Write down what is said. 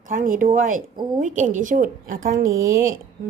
ข้างนี้ด้วย อุ้ยเก่งที่สุดอ่ะข้างนี้